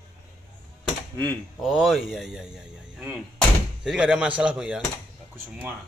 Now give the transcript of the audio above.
Oh iya. Jadi nggak ada masalah, Bang, ya. Bagus semua.